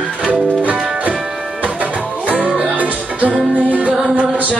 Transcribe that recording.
아직도 네가 뭘.